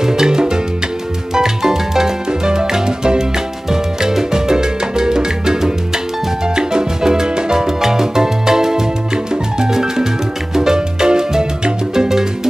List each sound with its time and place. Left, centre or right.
0.0 s music: centre
3.7 s salsa music: centre
6.4 s music: right